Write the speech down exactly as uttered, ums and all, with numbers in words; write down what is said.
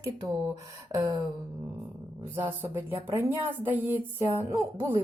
То е, засоби для прання, здається. Ну, були.